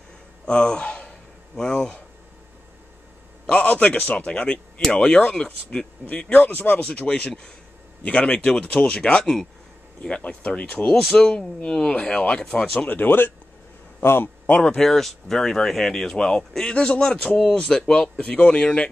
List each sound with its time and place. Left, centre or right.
0.5 s a sound: centre
3.4 s speech: left
10.0 s a man's voice: centre; by 14.3 s left
14.4 s speech: left
14.8 s speech: centre